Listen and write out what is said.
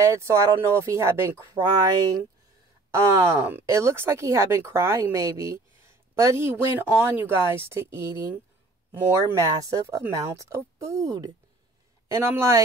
So I don't know if he had been crying. It looks like he had been crying maybe. But he went on, you guys, to eating more massive amounts of food. And I'm like,